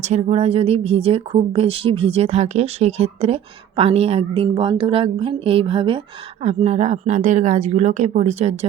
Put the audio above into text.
গাছের গোড়া যদি ভিজে, খুব বেশি ভিজে থাকে, সেক্ষেত্রে পানি একদিন বন্ধ রাখবেন। এইভাবে আপনারা আপনাদের গাছগুলোকে পরিচর্যা।